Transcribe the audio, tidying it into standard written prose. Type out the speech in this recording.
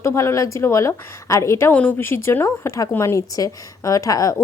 ভালো লাগছিল বলো। আর এটা অনুপিসির জন্য ঠাকুমা নিচ্ছে।